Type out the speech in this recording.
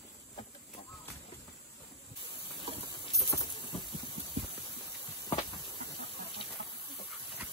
(no speech)